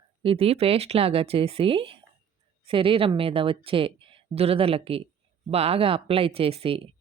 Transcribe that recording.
ఇది పేస్ట్ లాగా చేసి శరీరం మీద వచ్చే దురదలకి బాగా అప్లై చేసి.